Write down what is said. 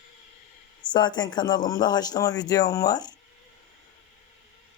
Zaten kanalımda haşlama videom var.